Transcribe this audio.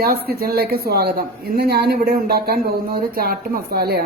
Gas കിച്ചണിലേക്ക് സ്വാഗതം. ഇന്ന് ഞാനിവിടെ ഉണ്ടാക്കാൻ പോകുന്ന ഒരു ചാട്ട് മസാലയാണ്.